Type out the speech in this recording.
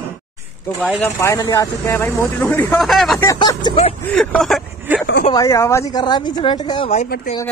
तो गाइस हम फाइनली आ चुके हैं भाई मोती डूंगरी। ओ भाई आवाज ही कर रहा है पीछे बैठ के भाई, पटकेगा।